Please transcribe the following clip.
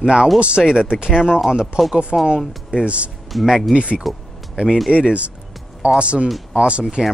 Now, I will say that the camera on the Pocophone is magnifico. I mean, it is awesome, awesome camera.